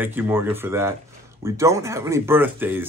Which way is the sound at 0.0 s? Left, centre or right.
Centre.